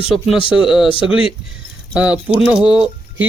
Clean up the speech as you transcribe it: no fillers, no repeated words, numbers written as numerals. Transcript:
स्वप्न सगळी पूर्ण हो ही.